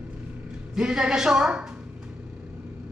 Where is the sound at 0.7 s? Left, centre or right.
Centre.